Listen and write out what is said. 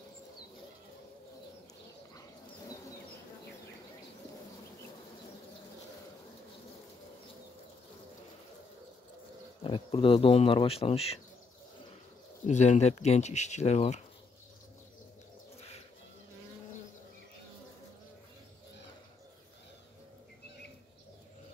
Evet, burada da doğumlar başlamış. Üzerinde hep genç işçiler var.